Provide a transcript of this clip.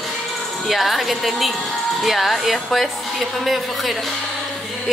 Ya. Hasta que entendí. Ya, y después. Y después me dio flojera.